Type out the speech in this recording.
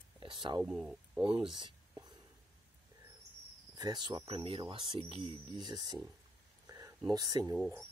É Salmo 11, verso a primeiro a seguir, diz assim: No Senhor.